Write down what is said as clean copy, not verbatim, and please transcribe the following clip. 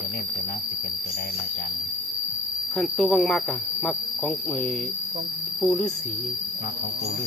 ตัวเน้นตัวนักที่เป็นตัวใดละอาจารย์ คันตัวบางมักอ่ะมักของไอ้ ปู่ฤาษี มักของปู่ฤ